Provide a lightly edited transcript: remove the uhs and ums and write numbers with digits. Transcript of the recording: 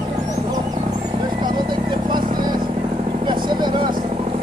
O pescador tem que ter paciência e perseverança.